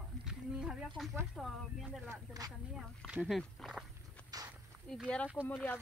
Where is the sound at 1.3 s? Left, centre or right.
Centre.